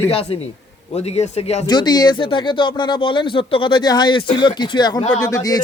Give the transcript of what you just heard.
আসেনি, ওদিকে এসে কি আসেনি? যদি এসে থাকে তো আপনারা বলেন সত্য কথা যে হ্যাঁ এসেছিল, কিছু এখন পর্যন্ত দিয়েছে।